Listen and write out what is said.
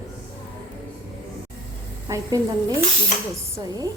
అయిపోయిందండి, విజిల్స్ వస్తాయి.